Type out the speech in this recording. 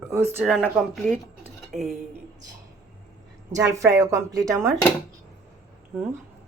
Roast রান্না complete, এই ঝাল ফ্রাইও কমপ্লিট আমার।